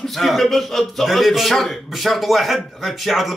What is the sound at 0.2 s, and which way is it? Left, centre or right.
A man's voice, centre.